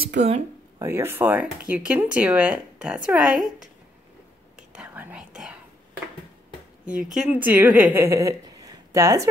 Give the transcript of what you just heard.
Spoon or your fork. You can do it. That's right. Get that one right there. You can do it. That's